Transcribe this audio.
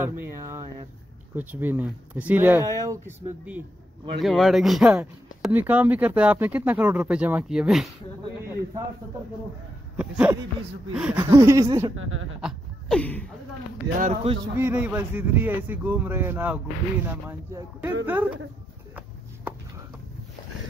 में। हाँ यार कुछ भी नहीं, इसीलिए आया वो किस्मत भी बढ़ गया। आदमी काम भी करता है। आपने कितना करोड़ रुपए जमा किए भाई? 60-70 करोड़। 20 रुपये। यार कुछ भी नहीं, बस इधर ही ऐसे घूम रहे हैं, ना गुड्डी ना मांझा। इधर।